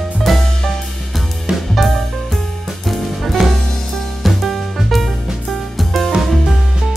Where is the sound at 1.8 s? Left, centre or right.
Centre.